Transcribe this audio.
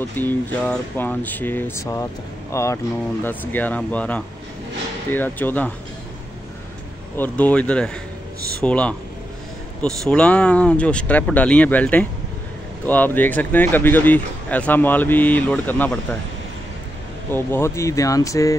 3 4 5 6 7 8 9 10 11 12 13 14 और 2 इधर है 16। तो 16 जो स्ट्रैप डाली हैं बेल्टें, तो आप देख सकते हैं कभी कभी ऐसा माल भी लोड करना पड़ता है, तो बहुत ही ध्यान से।